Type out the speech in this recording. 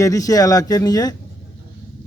ADC এলাকা নিয়ে।